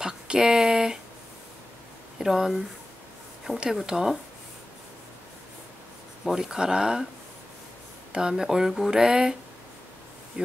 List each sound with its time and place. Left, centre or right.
0.0 s speech: centre
2.1 s speech: centre
3.8 s speech: centre
6.2 s speech: centre
8.1 s speech: centre